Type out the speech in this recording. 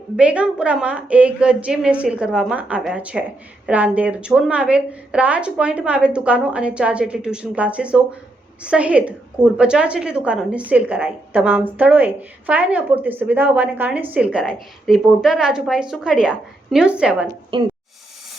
બેગમપુરામાં એક જીમને સીલ કરવામાં આવ્યા છે. રાંદેર ઝોનમાં આવેલ રાજ પોઈન્ટમાં આવેલ દુકાનો અને ચાર જેટલી ટ્યુશન ક્લાસીસો સહિત કુલ 50 જેટલી દુકાનોને સીલ કરાઈ. તમામ સ્થળોએ ફાયરની અપૂરતી સુવિધા હોવાને કારણે સીલ કરાઈ. Reporter Rajubhai Sukhadiya, news 7.